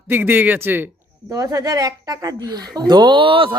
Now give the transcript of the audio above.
দিক দিয়ে গেছে। 10,001 টাকা দিও। 10।